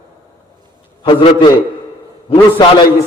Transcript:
হযরতে মুসা আলাইহিস।